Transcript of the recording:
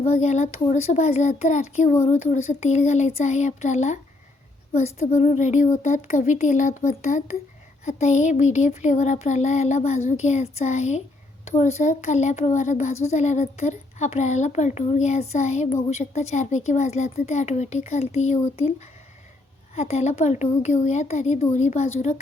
मग याला थोडंसं भाजल्यानंतर आणखी वरून थोडंसं तेल घालायचं आहे आपल्याला. मस्त बनवून रेडी होतात, कमी तेलात बनतात. आता हे मीडियम फ्लेवर आपल्याला याला भाजून घ्यायचं आहे. थोडंसं खाल्ल्या प्रमाणात भाजून झाल्यानंतर आपल्याला पलटवून घ्यायचं आहे. बघू शकता छानपैकी भाजल्यानंतर ते ऑटोमॅटिक खालती हे होतील. आता याला पलटवून घेऊयात आणि दोन्ही बाजूनं.